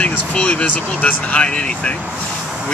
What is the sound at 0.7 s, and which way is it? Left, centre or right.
Speech, left.